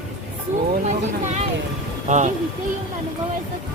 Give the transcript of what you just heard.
सुख म्हणजे काय? हा. ते इथे येऊन अनुभवायचं.